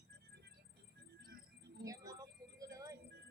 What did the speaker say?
แกมามาคุมกันเลย